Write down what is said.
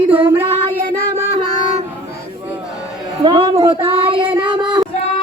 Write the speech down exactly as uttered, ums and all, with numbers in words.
ధూమ్రాయ నమః. ఓం హుతాయ నమః.